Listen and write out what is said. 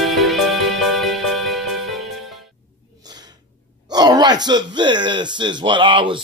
All right, so this is what I was